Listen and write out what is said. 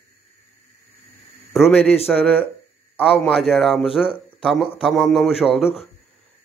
Rumeli Hisarı av maceramızı tamamlamış olduk.